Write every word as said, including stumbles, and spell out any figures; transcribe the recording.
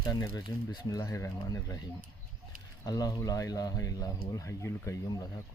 రజీం బిస్మిల్లాహిర్ రహమానిర్ Rahim. అల్లాహు లా ఇలాహ ఇల్లాహుల్ హయ్యుల్ Qayyum. లహ.